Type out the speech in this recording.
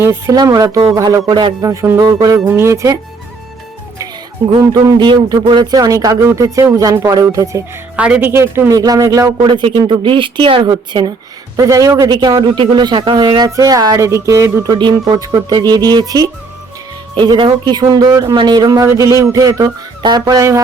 এসেছিলাম, ওরা তো ভালো করে একদম সুন্দর করে ঘুমিয়েছে, ঘুম টুম দিয়ে উঠে পড়েছে, অনেক আগে উঠেছে, উজান পরে উঠেছে। আর এদিকে একটু মেঘলা মেঘলাও করেছে, কিন্তু বৃষ্টি আর হচ্ছে না। তো যাই হোক, এদিকে আমার রুটিগুলো শাঁকা হয়ে গেছে, আর এদিকে দুটো ডিম পোচ করতে দিয়ে দিয়েছি। এই যে দেখো কি সুন্দর, মানে এরমভাবে দিলেই উঠে যেত। তারপরে আমি